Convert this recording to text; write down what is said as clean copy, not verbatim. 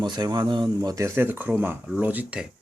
사용하는 뭐 데스헤드 크로마, 로지텍.